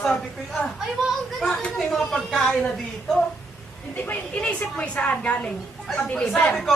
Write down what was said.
Sabi ko, Ay, wow, ang ganda. bakit may mga pagkain na dito? Hindi mo, inisip mo yung saan galing? Ay, Pa-deliver. sabi ko,